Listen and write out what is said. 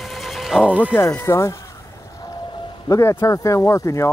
Oh, look at her, son. Look at that turn fin working, y'all.